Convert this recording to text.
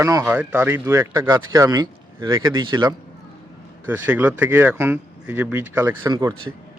হয় তারই দু একটা গাছকে আমি রেখে দিয়েছিলাম, তো সেগুলোর থেকে এখন এই যে বীজ কালেকশন করছি।